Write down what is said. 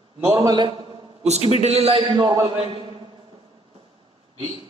Normal है, उसकी भी daily life normal रहेगी।